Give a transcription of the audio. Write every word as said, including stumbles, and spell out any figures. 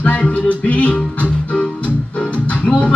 Slide to the beat. Move.